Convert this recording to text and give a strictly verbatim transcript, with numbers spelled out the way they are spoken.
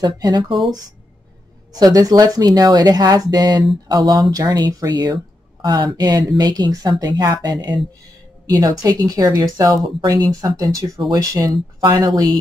Of Pentacles. So this lets me know it has been a long journey for you um, in making something happen and, you know, taking care of yourself, bringing something to fruition, finally.